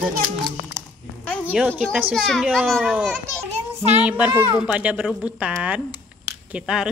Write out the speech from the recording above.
Yuk kita susun yuk. Nih berhubung pada berebutan, kita harus.